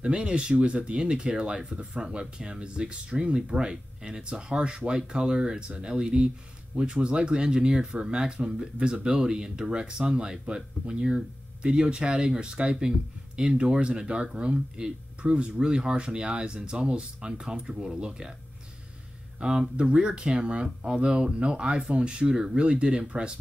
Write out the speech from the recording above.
The main issue is that the indicator light for the front webcam is extremely bright, and it's a harsh white color, it's an LED, which was likely engineered for maximum visibility in direct sunlight, but when you're video chatting or Skyping indoors in a dark room, it proves really harsh on the eyes and it's almost uncomfortable to look at. The rear camera, although no iPhone shooter, really did impress